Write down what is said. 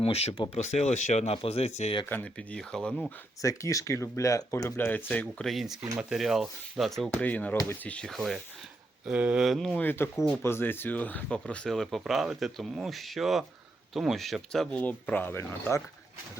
Тому що попросили, ще одна позиція, яка не під'їхала. Ну, це кішки полюбляють цей український матеріал. Да, це Україна робить ці чехли. Ну і таку позицію попросили поправити, тому що це було правильно, так?